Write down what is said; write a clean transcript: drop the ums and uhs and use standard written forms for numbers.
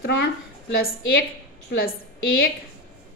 3 plus 1 plus 1.